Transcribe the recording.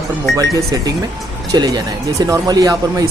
पर मोबाइल के सेटिंग में चले जाना है। जैसे नॉर्मली यहाँ पर मैं